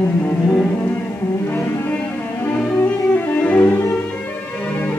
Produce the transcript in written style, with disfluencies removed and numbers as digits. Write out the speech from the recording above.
(no speech)